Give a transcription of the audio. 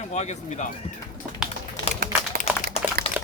고하겠습니다.